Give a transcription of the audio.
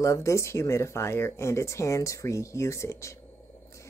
Love this humidifier and its hands-free usage.